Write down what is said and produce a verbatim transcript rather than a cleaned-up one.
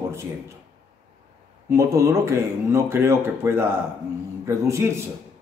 Por ciento. Un voto duro que no creo que pueda reducirse.